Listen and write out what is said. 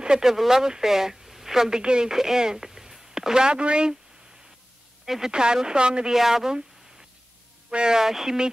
Concept of a love affair from beginning to end. Robbery is the title song of the album, where she meets